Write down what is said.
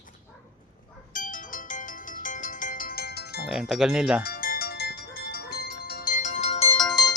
Okay, ang tagal nila.